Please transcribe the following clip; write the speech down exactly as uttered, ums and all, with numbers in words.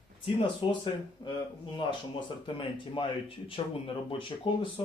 Ці насоси е, у нашому асортименті мають чавунне робоче колесо.